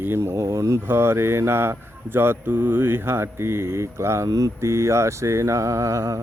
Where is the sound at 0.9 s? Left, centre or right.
Right.